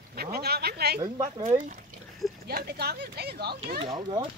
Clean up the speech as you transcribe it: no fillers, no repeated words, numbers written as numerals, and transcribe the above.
Bắt đi con, bắt đi. Đứng bắt đi. Vớt đi con, lấy cái gỗ chứ. Lấy gỗ rớt.